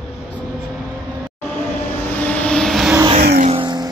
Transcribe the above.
(no speech)